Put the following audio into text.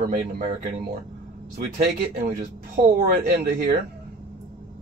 Made in America anymore. So we take it and we just pour it into here.